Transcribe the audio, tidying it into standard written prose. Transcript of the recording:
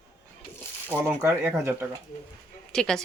অলংকার 1000 টাকা। ঠিক আছে।